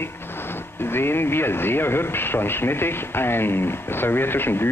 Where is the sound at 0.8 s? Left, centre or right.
Left.